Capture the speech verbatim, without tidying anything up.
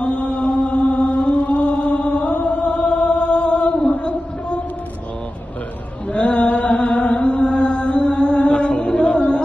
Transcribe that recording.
الله أكبر. لا. لا حول ولا قوة.